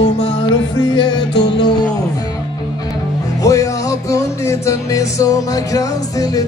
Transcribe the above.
Sommar och frihet och lov. Och jag har bundit en midsommarkrans till ditt.